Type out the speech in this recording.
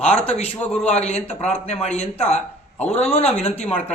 ಭಾರತ ವಿಶ್ವಗುರು ಆಗಲಿ ಅಂತ ಪ್ರಾರ್ಥನೆ ಮಾಡಿ ಅಂತ ಅವರಲ್ಲೂ ನಾವು ವಿನಂತಿ ಮಾಡ್ಕೊಳ್ಳ.